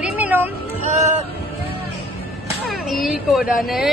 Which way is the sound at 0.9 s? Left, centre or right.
Right.